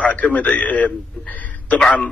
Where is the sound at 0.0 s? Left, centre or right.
Left.